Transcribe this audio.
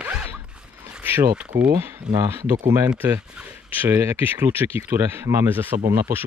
W środku na dokumenty czy jakieś kluczyki, które mamy ze sobą na